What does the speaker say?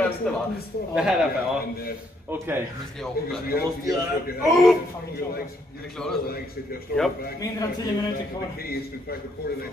Vänster, va? Det här är för, ja. Okej. Vi ska göra 8. Jag måste göra. Är vi klara så? Japp. Mindre än 10 minuter kvar.